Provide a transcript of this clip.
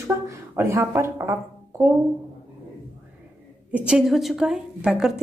और यहाँ पर आपको ये चेंज हो चुका है। बैक करते।